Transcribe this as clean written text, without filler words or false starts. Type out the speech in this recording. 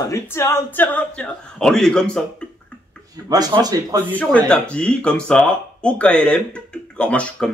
Je lui dis tiens, tiens, tiens. Alors lui, il est comme ça. Moi, je range les produits sur le tapis, comme ça, au KLM. Alors moi, je suis comme